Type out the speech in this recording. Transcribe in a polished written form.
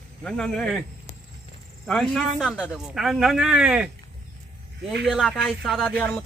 না না নে। কিসের চান্দা দেবো? না না নে। এই এলাকায় চাঁদা দেওয়ার মতো।